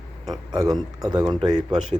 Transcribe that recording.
আধা ঘন্টা এই পাশে।